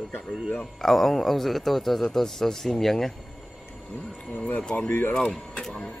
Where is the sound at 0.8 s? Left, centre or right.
Centre.